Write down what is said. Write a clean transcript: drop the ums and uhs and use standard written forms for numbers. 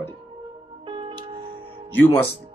You must